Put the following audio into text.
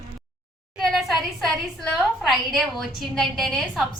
సారీస్ లో ఫ్రైడే వచ్చిందంటేనే